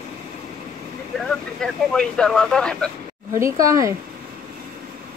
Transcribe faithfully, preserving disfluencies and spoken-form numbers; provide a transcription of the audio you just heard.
देखो वही दरवाजा है। घड़ी कहाँ है?